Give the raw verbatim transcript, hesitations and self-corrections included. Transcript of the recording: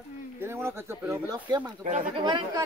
Tienen unos cachitos, pero los queman. Como que fueran.